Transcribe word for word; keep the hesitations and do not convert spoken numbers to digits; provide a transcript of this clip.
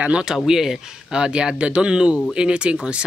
Are not aware, uh, they, are, they don't know anything concerning.